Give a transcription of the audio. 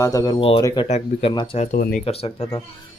अगर वो और एक अटैक भी करना चाहे तो वो नहीं कर सकता था।